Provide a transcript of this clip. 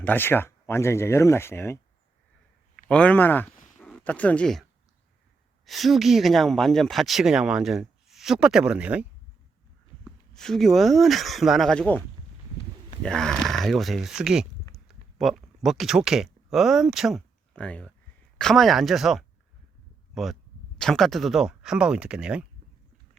날씨가 완전 이제 여름 날씨네요. 얼마나 따뜻한지 쑥이 그냥 완전 밭이 그냥 완전 쑥밭 돼버렸네요. 쑥이 워낙 많아가지고, 야, 이거 보세요. 쑥이 뭐 먹기 좋게 엄청, 아니, 가만히 앉아서 뭐 잠깐 뜯어도 한 바구니 뜯겠네요.